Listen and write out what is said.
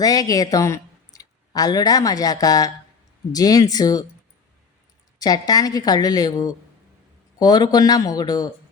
హృదయగీతం, అల్లుడా మజాకా, jeans, చట్టానికి కళ్ళు లేవు, కోరుకున్న మొగుడు.